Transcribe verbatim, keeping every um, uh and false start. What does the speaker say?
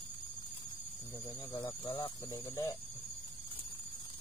Penjaganya galak-galak, gede-gede.